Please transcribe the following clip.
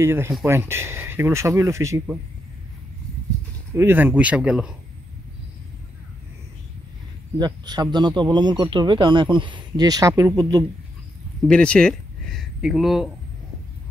এই যে দেখেন পয়েন্ট, এগুলো সবই হলো ফিশিং পয়েন্ট। ওই যে দেখেন গুইসাপ গেল। যাক, সাবধানতা অবলম্বন করতে হবে, কারণ এখন যে সাপের উপদ্রব বেড়েছে এগুলো।